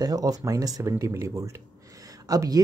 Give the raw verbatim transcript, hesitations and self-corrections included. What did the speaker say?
है of minus seventy milli volt. अब ये।